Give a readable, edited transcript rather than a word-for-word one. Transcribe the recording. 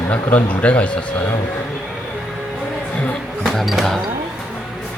그런 유래가 있었어요. 감사합니다.